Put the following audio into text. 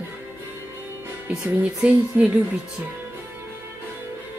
Если вы не цените, не любите.